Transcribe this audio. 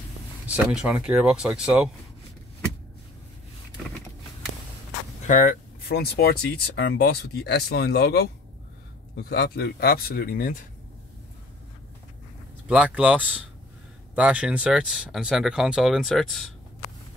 Semi-tronic gearbox like so. Car front sport seats are embossed with the S-Line logo. Looks absolutely, absolutely mint. It's black gloss, dash inserts and center console inserts.